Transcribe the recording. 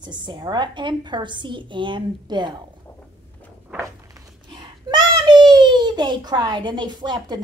To Sarah and Percy and Bill. Mommy! They cried, and they flapped and